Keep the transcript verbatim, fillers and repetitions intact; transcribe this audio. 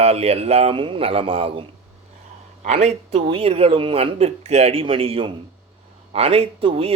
எல்லாமும் நலமாகும். அனைத்து உயிர்களும் அன்பிற்கு அடிபணியும். அனைத்து உயிர்.